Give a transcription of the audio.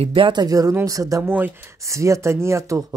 Ребята, вернулся домой, света нету.